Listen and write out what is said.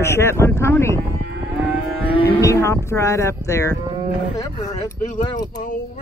Shetland pony. And he hopped right up there. I never had to do that with my old.